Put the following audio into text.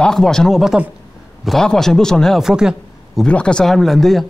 بتعاقبه عشان هو بطل؟ بتعاقبه عشان بيوصل نهائي افريقيا وبيروح كاس العالم للأندية؟